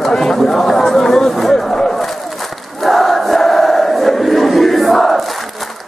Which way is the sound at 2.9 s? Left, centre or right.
Centre.